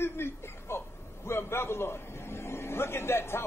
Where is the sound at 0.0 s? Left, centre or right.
Left.